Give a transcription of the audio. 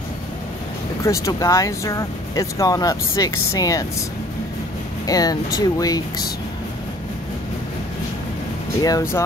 The Crystal Geyser, it's gone up 6 cents in 2 weeks. The Ozark.